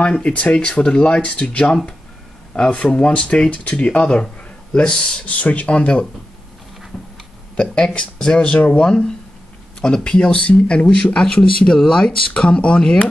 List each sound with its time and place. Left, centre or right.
0.0 s speech: left
5.2 s speech: left
7.5 s speech: centre